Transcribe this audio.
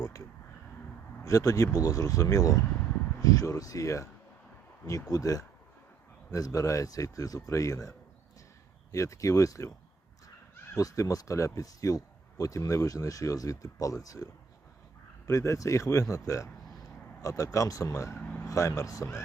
Років. Вже тоді було зрозуміло, що Росія нікуди не збирається йти з України. Є такий вислів: пусти москаля під стіл, потім не виженеш його звідти палицею. Прийдеться їх вигнати атакамсами, хаймерсами.